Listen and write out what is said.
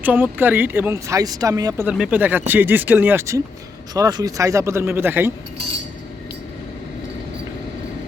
চমৎকার ইট এবং সাইজটা আমি আপনাদের মেপে দেখাচ্ছি। এই যে স্কেল নিয়ে আসছি, সরাসরি সাইজ আপনাদের মেপে দেখাই।